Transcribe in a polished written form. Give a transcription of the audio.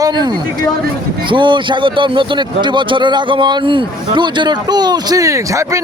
সুস্বাগতম, নতুন একটি বছরের আগমন, 2026 হ্যাপি।